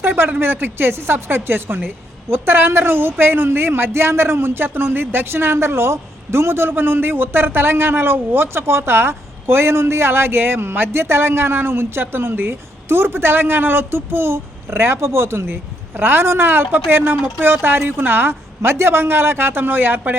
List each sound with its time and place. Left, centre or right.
0.3 s speech: right